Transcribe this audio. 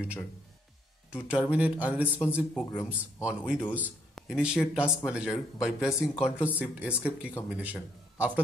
To terminate unresponsive programs on Windows, initiate Task Manager by pressing Ctrl-Shift-Escape key combination. After